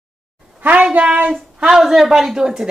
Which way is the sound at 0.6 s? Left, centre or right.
Right.